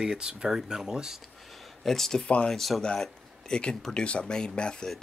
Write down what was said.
It's very minimalist. It's defined so that it can produce a main method.